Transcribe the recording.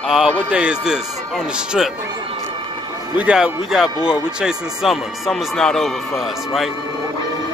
What day is this? On the Strip. We got bored. We're chasing summer. Summer's not over for us, right?